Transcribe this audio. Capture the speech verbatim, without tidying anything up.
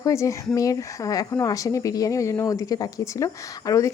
ওই যে মেয়ের এখনও আসেনি বিরিয়ানি, ওই জন্য ওদিকে তাকিয়েছিল। আর ওদিকে।